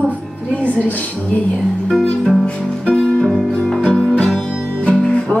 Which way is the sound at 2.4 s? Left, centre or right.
Centre.